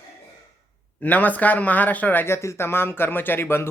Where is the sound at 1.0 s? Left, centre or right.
Left.